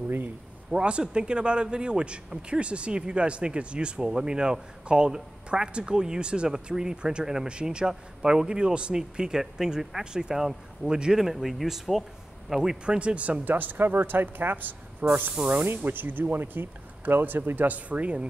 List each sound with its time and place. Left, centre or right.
0.7 s a man's voice: right; by 12.7 s centre
12.8 s speech: right
13.5 s speech: right